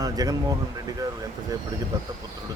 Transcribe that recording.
జగన్మోహన్ రెడ్డి గారు ఎంతసేపటికి దత్తపుత్రుడు.